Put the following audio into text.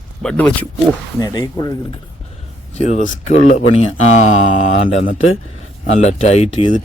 Bud വെച്ചു. ഓ, ഇടയിൽ കൂടെ എടുക്കണം, ഇച്ചിരി റിസ്ക്കുള്ള പണിയാണ്. എന്നിട്ട് നല്ല ടൈറ്റ് ചെയ്ത്.